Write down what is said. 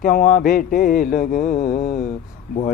केव्हा भेटेल ग.